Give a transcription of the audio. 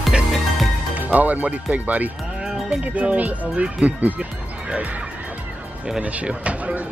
Oh, and what do you think, buddy? I think it's a me. We have an issue.